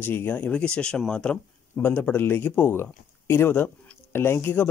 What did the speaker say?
ചെയ്യുക. ഇവയ്ക്ക് ശേഷം മാത്രം ബന്ധപ്പെടലിലേക്ക് പോവുക. 20. ലൈംഗിക.